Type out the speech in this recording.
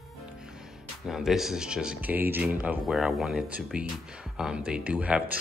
Now this is just gauging of where I want it to be. They do have